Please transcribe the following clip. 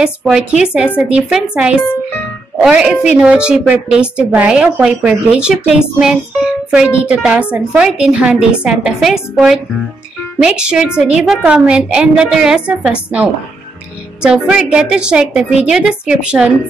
Sport uses a different size, or if you know a cheaper place to buy a wiper blade replacement for the 2014 Hyundai Santa Fe Sport, make sure to leave a comment and let the rest of us know. Don't forget to check the video description.